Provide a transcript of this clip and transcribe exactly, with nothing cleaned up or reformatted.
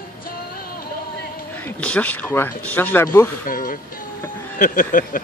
Il cherche quoi? Il cherche la bouffe? Ouais.